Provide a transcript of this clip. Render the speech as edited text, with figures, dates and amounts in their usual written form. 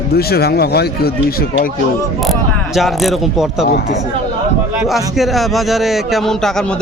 200 ভাঙা হয়, কেউ 200 কয়, কেউ যার যেরকম পর্তা বলতেছে। তো আজকের বাজারে কেমন টাকার মধ্যে?